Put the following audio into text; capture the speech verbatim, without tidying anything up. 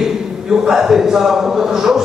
يوقع فيه التراكم، ما ترجعوش.